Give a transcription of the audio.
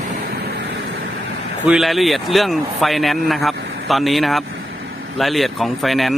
คุยรายละเอียดเรื่องไฟแนนซ์นะครับ ตอนนี้นะครับ รายละเอียดของไฟแนนซ์